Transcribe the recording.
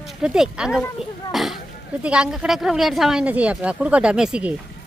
ரித்திக் அங்கே, ரித்திக் அங்கே கிடக்கிற விளையாட்டு சாமான் என்ன செய்ய? கொடுக்கட்டா மெஸ்ஸிக்கு?